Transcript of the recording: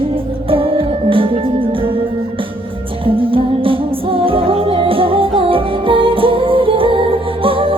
때 우리가 작은 말로 서로를 대던 날들은.